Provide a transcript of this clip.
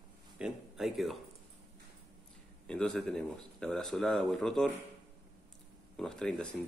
Bien, ahí quedó. Entonces tenemos la brazolada o el rotor, unos 30